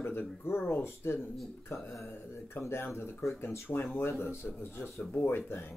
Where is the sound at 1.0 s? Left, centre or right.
Left.